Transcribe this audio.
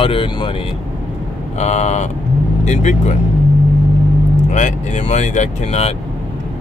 Hard-earned money in Bitcoin, right? In the money that cannot.